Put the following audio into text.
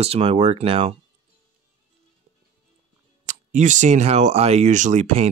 To my work now. You've seen how I usually paint.